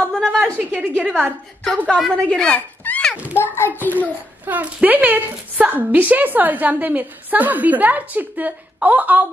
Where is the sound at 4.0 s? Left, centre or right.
Right.